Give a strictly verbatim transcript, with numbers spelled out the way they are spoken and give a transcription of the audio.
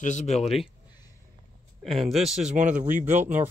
Visibility. And this is one of the rebuilt Norfolk.